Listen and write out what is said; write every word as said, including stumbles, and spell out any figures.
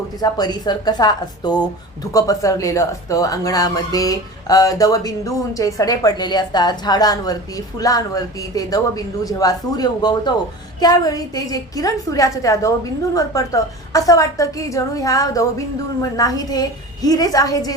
भोवतीचा परिसर कसा असतो? धुकं पसरलेलं असतं अंगणामध्ये, अ, दवबिंदूंचे सडे पडलेले असतात झाडांवरती, फुलांवरती. ते दवबिंदू जेव्हा सूर्य उगवतो त्यावेळी ते जे किरण सूर्याचं त्या दवबिंदूंवर पडतं, असं वाटतं की जणू ह्या दवबिंदू नाही, ते हिरेच आहे जे.